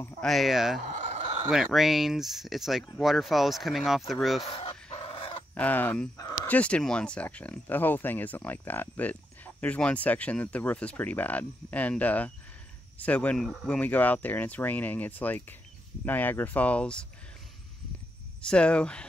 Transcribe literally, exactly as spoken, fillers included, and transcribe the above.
I, uh, when it rains, it's like waterfalls coming off the roof. Um, just in one section. The whole thing isn't like that, but there's one section that the roof is pretty bad. And, uh, so when, when we go out there and it's raining, it's like Niagara Falls. So